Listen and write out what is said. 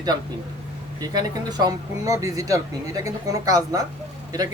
Digital print, এখানে কিন্তু সম্পূর্ণ ডিজিটাল প্রিন্ট, এটা কিন্তু কোনো কাজ না, এটা।